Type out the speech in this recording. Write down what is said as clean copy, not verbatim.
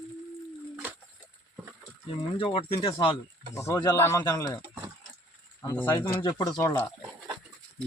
ఈ ముంజ ఒకటి తింటే చాలు, ఒక రోజు అలా అన్నం తినలేము. అంత సైజు ముంజ ఎప్పుడు చూడలే.